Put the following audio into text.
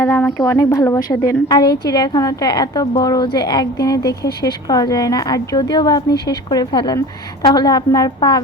আমাকে অনেক ভালোবাসা দেন। আর এই চিড়িয়াখানাটা এত বড় যে একদিনে দেখে শেষ করা যায় না। আর যদিও বা আপনি শেষ করে ফেলেন, তাহলে আপনার পা